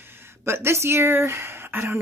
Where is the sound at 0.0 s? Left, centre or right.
Right.